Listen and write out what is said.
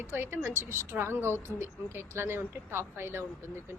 అయితే మంచిగా స్ట్రాంగ్ అవుతుంది. ఇంకా ఇట్లానే ఉంటే టాప్ 5లో ఉంటుంది.